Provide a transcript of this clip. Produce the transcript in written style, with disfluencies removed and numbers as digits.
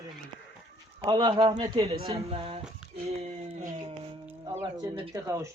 Allah rahmet eylesin. Allah cennette kavuştursun.